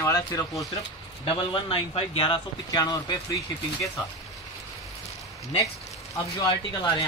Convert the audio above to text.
वाला सिर्फ और सिर्फ 1195, 1195 रुपये फ्री शिपिंग के साथ। नेक्स्ट अब जो आर्टिकल आ रहे हैं।